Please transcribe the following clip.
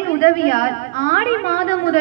உதவியால் ஆடி மாதம் முதல்.